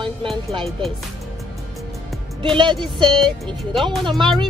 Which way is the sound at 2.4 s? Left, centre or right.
Centre.